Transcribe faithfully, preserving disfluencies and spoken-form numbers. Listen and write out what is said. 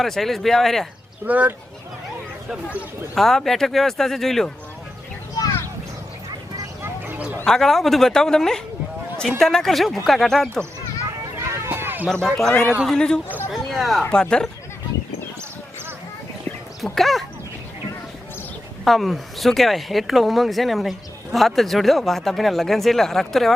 શૈલેષભાઈ આવે રહ્યા. હા, બેઠક વ્યવસ્થા છે, જોઈ લો. આગળ આવો, બધું બતાવું તમને, ચિંતા ના કરશો. ભૂકા કાઢા તો મારા બાપા આવે રહ્યા તો જોઈ લેજો. પાધર ભૂકા, આમ શું કહેવાય, એટલો ઉમંગ છે ને એમને, વાત જ છોડી દો. વાત આપીને લગ્ન છે એટલે હરખ તો રહેવાનો.